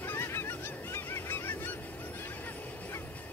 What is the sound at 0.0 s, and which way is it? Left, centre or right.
Goose, left.